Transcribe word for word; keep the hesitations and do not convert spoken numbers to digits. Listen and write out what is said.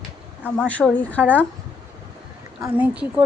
আমার শরীর খারাপ, আমি কী।